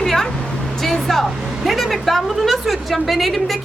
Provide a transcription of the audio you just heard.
Milyar ceza. Ne demek, ben bunu nasıl ödeyeceğim? Ben elimdeki